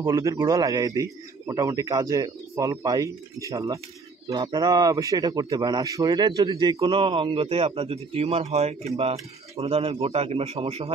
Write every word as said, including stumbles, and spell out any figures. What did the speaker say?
হলুদের গুঁড়ো লাগাই দিই, মোটামুটি কাজে ফল পাই ইনশাল্লাহ। তো আপনারা অবশ্যই এটা করতে পারেন। আর শরীরের যদি যে কোনো অঙ্গতে আপনার যদি টিউমার হয় কিংবা কোনো ধরনের গোটা কিংবা সমস্যা হয়।